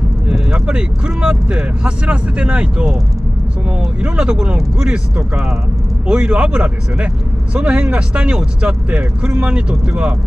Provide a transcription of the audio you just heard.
やっぱり車って走らせてないと、そのいろんなところのグリスとかオイル、油ですよね、その辺が下に落ちちゃって、車にとっては。